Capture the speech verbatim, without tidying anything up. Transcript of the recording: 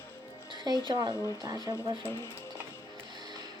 Ще й чорну даже може бути.